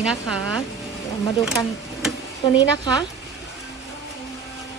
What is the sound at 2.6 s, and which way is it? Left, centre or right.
Speech, centre.